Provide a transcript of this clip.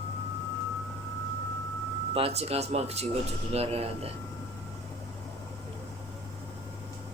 Bahçe kazmak için götürdüler herhalde.